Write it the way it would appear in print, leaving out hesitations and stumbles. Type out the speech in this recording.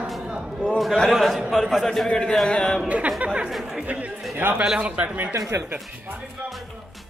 फर्जी सर्टिफिकेट दिया गया है हम लोग को। यहाँ पहले हम लोग बैडमिंटन खेलते थे।